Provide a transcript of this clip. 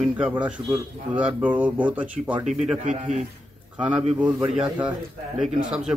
इनका बड़ा शुक्रगुजार, बहुत अच्छी पार्टी भी रखी थी, खाना भी बहुत बढ़िया था, लेकिन सबसे।